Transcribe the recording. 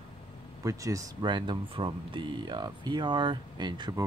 which is random from the VR and triple.